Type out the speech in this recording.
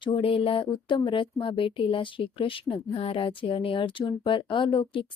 જોડેલા ઉત્તમ રથમાં બેઠેલા શ્રી કૃષ્ણ મહારાજે અને અર્જુન પર અલૌકિક.